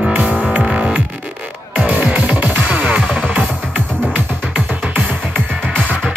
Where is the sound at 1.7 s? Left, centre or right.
Right.